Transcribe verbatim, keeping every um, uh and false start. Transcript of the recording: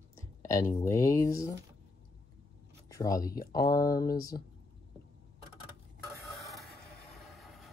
Anyways, draw the arms.